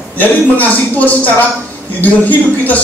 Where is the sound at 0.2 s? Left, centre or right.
Left.